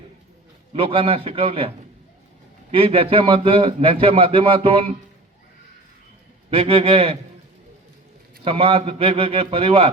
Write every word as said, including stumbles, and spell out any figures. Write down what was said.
लोकांना शिकवल्या की ज्याच्यामध्ये ज्यांच्या माध्यमातून वेगवेगळे समाज, वेगवेगळे परिवार.